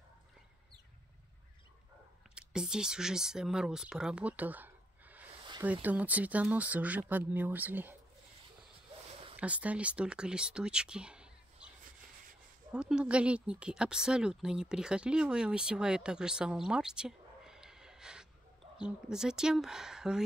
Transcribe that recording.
Здесь уже мороз поработал, поэтому цветоносы уже подмерзли. Остались только листочки. Вот многолетники абсолютно неприхотливые, высеваю также самом марте. Затем в